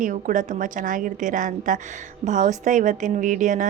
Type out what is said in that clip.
ನೀವು ಕೂಡ ತುಂಬ ಚೆನ್ನಾಗಿರ್ತೀರಾ ಅಂತ ಭಾವಿಸ್ತಾ ಇವತ್ತಿನ ವಿಡಿಯೋನ.